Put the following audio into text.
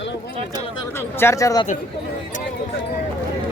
चार चार दात आहेत.